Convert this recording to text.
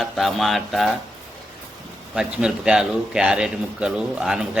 టమాటా, పచ్చిమిరపకాయలు, క్యారెట్ ముక్కలు, ఆనపకాయ.